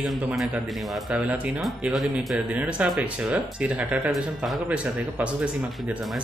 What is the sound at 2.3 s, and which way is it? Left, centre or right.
Speech, centre.